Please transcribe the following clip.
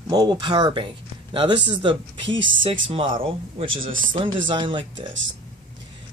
Mobile power bank. Now this is the P6 model, which is a slim design like this.